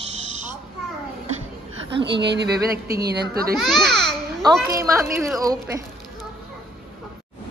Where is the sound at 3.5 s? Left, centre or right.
Centre.